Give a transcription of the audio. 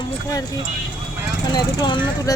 মুখে আর কি মানে দুটো অন্ন তুলে।